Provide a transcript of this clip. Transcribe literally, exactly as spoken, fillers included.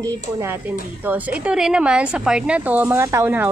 Gate po natin dito. So ito rin naman sa part na to, mga townhouse.